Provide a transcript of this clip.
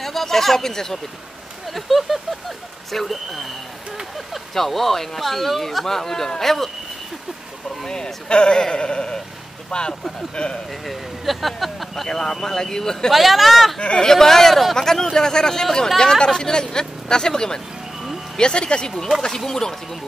Saya suapin, saya suapin. Saya udah cowok yang ngasih, mak udah. Ayo, Bu. Superman. Superman. Super. Pakai lama lagi, Bu. Bayar ah. Iya bayar dong. Makan dulu, rasanya bagaimana? Jangan taruh sini lagi. Hah? Rasanya bagaimana? Biasa dikasih bumbu apa kasih bumbu dong, kasih bumbu.